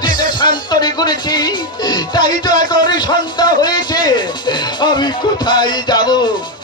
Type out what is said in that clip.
দেশান্তরে করেছি তাই তো এখন সন্ধ্যা হয়েছে, আমি কোথায় যাব?